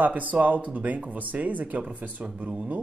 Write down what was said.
Olá pessoal, tudo bem com vocês? Aqui é o professor Bruno.